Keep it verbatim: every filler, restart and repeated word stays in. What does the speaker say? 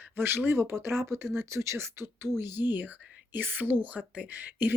Важливо потрапити на цю частоту їх і слухати, і.